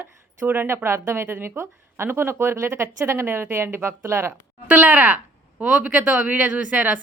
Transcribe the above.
చూడండి, అప్పుడు అర్థమవుతుంది మీకు. అనుకున్న కోరికలు అయితే ఖచ్చితంగా నెరవేరుతాయండి భక్తులారా. భక్తులారా, ఓపికతో వీడియో చూశారు.